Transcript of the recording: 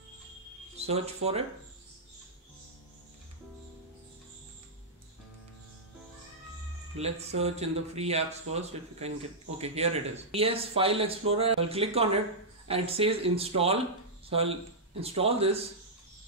Search for it. Let's search in the free apps first if you can get. Okay, here it is. ES File Explorer. I'll click on it and it says install. So I'll install this.